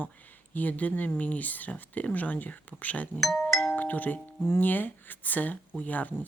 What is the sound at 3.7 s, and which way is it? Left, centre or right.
A woman's voice, left.